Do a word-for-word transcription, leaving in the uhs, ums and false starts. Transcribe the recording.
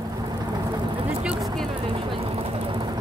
Этот тюк скинули еще один.